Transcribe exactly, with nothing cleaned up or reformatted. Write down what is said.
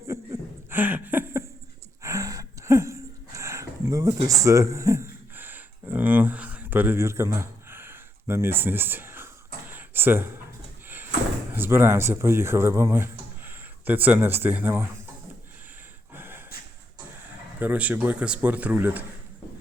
Ну от і все. О, перевірка на, на міцність. Все. Збираємося, поїхали, бо ми Т Ц не встигнемо. Коротше, Бойко Спорт рулить.